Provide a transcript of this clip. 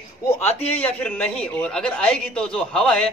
वो आती है या फिर नहीं, और अगर आएगी तो जो हवा है।